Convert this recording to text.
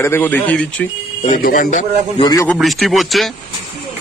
বাইরে থেকেও দেখিয়ে দিচ্ছি ওদের দোকানটা, যদিও খুব বৃষ্টি পড়ছে।